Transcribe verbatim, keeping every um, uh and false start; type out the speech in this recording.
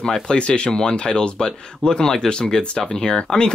My PlayStation one titles, but looking like there's some good stuff in here. I mean,